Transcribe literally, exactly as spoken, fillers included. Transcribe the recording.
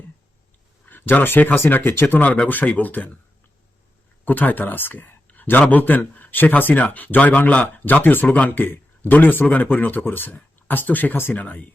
যারা শেখ হাসিনাকে চেতনার ব্যবসায়ী বলতেন, কোথায় তারা আজকে? যারা বলতেন শেখ হাসিনা জয় বাংলা জাতীয় স্লোগানকে দলীয় স্লোগানে পরিণত করেছে, আজ তো শেখ হাসিনা নাই।